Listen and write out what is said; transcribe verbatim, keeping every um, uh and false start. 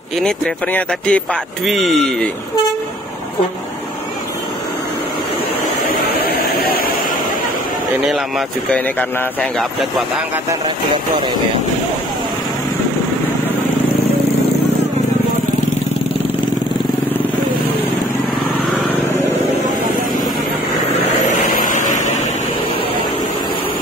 Ini drivernya tadi Pak Dwi. Ini lama juga ini karena saya nggak update buat angkatan reguler sore ini ya.